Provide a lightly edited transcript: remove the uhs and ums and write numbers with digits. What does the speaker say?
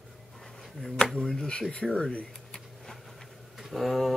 And we go into security.